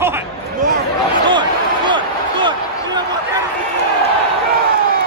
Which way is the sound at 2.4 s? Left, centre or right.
Centre.